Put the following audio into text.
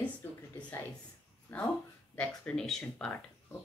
To criticize. Now the explanation part.